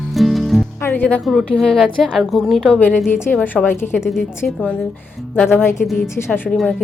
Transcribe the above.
আর এই যে দেখো রুটি হয়ে গেছে, আর ঘুগনিটাও বেড়ে দিয়েছি। এবার সবাইকে খেতে দিচ্ছি, তোমাদের দাদাভাইকে দিয়েছি, শাশুড়ি মাকে।